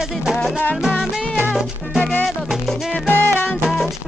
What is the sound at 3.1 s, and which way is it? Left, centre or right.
Music, left.